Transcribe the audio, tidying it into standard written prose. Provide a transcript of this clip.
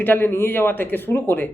হসপিটালে নিয়ে যাওয়া থেকে শুরু করে।